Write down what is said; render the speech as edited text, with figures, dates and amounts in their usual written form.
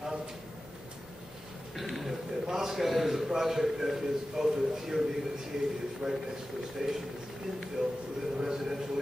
At Moscow, there's a project that is both a TOD and a TAD. It's right next to a station. It's infill within a residential